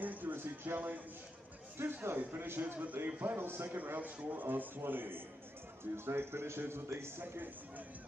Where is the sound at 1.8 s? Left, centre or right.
Right.